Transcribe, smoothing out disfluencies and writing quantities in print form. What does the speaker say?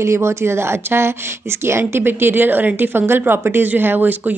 लिए बहुत ही ज़्यादा अच्छा है। इसकी एंटीबैक्टीरियल और anti fungal properties जो है वो इसको।